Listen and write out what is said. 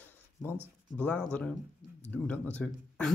Want bladeren doen dat natuurlijk.